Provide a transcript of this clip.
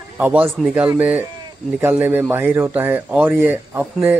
आवाज़ निकालने में माहिर होता है और ये अपने।